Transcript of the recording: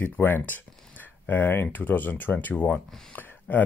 It went in 2021.